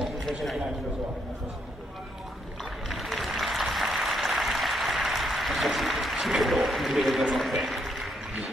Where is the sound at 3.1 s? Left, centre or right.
Centre.